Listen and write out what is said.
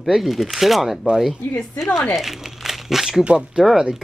Big, you could sit on it, buddy. You can sit on it. You scoop up dirt of the